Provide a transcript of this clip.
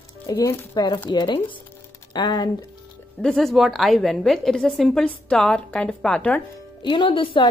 Again, pair of earrings, and this is what I went with. It is a simple star kind of pattern. You know this